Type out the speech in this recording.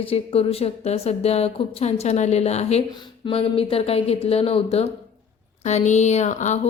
Check करू शकता, सध्या खूप छान छान आलेलं आहे. मग मी तर काही घेतलं नव्हतं. आणि आहो.